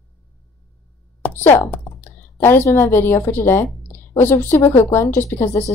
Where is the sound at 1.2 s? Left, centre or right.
Left.